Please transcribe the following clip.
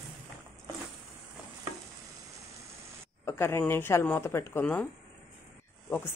ఒక 2 నిమిషాలు మూత పెట్టుకుందాం. ఒక